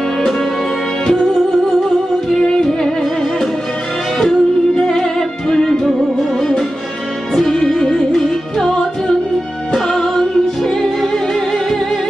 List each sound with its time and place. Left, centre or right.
2.3 s music: centre
4.2 s music: centre
7.3 s music: centre